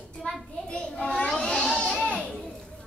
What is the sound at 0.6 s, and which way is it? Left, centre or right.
Children playing, left.